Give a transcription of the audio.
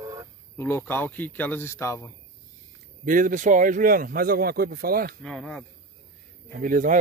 No local que elas estavam. Beleza, pessoal. Aí, Juliano, mais alguma coisa para falar? Não, nada. Então, beleza.